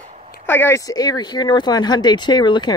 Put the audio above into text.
Hi guys, Avery here, Northland Hyundai. Today we're looking